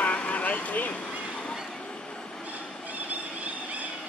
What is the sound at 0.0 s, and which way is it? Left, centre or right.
Vehicle, left.